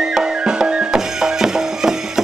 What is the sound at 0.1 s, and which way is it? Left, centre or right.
Music, centre.